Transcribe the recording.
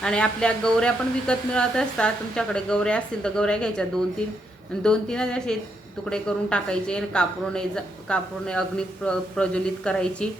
आणि आपल्या गौऱ्या पण विकत मिळत असतात. तुमच्याकडे गौऱ्या असतील तर गौऱ्या घ्यायच्या 2-3, आणि 2-3च असे तुकडे करून टाकायचे आणि कापूरने अग्नी प्रज्वलित करायची.